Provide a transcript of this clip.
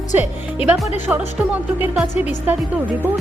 এ ব্যাপারে স্বরাষ্ট্র মন্ত্রকের কাছে বিস্তারিত রিপোর্ট।